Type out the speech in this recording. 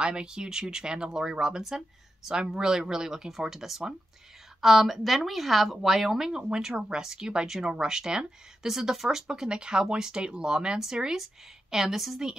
I'm a huge, huge fan of Lori Robinson, so I'm really, really looking forward to this one. Then we have Wyoming Winter Rescue by Juno Rushdan. This is the first book in the Cowboy State Lawman series, and this is the